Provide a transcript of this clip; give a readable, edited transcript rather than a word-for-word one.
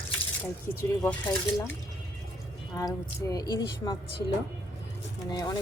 তাই খিচুড়ি বসাই দিলাম। আর হচ্ছে ইলিশ মাছ ছিল, মানে অনেক।